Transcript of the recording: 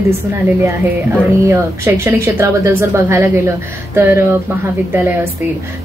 दिसून आलेली आहे. आणि शैक्षणिक क्षेत्राबद्दल जर बघायला गेलं तर महाविद्यालय असतील.